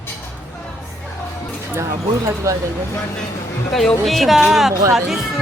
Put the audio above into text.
야, 뭘 가져가야 되냐? 그러니까 여기가 뭘 먹어야 가지수.